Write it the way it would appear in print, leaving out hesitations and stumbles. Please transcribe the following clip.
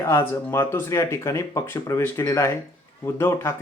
आज मातोश्री या ठिकाणी पक्षप्रवेश केलेला आहे. उद्धव ठाकरे.